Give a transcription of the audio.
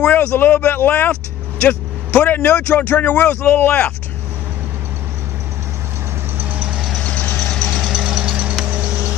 Wheels a little bit left. Just put it in neutral and turn your wheels a little left.